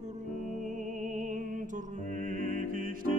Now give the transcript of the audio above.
Grund drück ich.